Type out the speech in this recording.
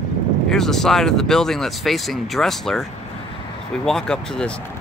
Here's the side of the building that's facing Dressler. We walk up to this